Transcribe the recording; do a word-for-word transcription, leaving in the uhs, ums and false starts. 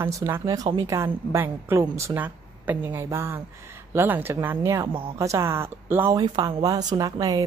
สุนัขเนี่ยเขามีการแบ่งกลุ่มสุนัขเป็นยังไงบ้าง แล้วหลังจากนั้นเนี่ยหมอก็จะเล่าให้ฟังว่าสุนัขใน